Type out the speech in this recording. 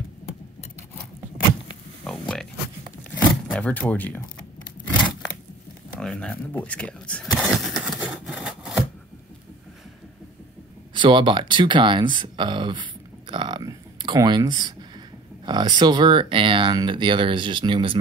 Away. Never towards you. I learned that in the Boy Scouts. So I bought two kinds of coins, silver, and the other is just numismatic.